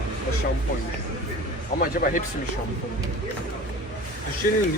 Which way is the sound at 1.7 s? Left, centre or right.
Left.